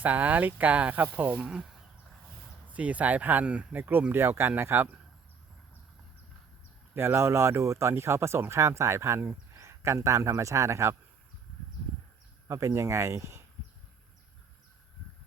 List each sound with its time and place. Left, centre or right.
0.0 s speech: right
2.6 s speech: right
3.8 s speech: right
6.9 s speech: right
12.5 s speech: right